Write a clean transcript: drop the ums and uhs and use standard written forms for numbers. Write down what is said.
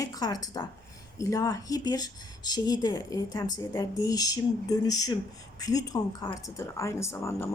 Kartı da ilahi bir şeyi de temsil eder. Değişim, dönüşüm, Plüton kartıdır aynı zamanda.